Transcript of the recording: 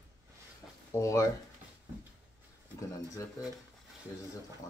Or you can unzip it. Here's a zipper on.